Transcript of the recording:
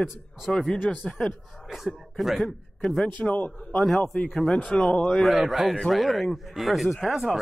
So if you just said conventional, unhealthy, conventional, polluting versus passive house.